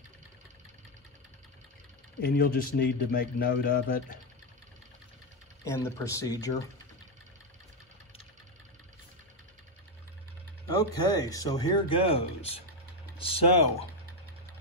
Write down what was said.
And you'll just need to make note of it in the procedure. Okay, so here goes. So